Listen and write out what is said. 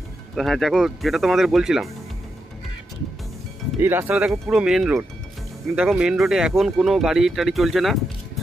তো হ্যাঁ দেখো, যেটা তোমাদের বলছিলাম, এই রাস্তাটা দেখো পুরো মেন রোড, কিন্তু দেখো মেন রোডে এখন কোনো গাড়ি টাড়ি চলছে না।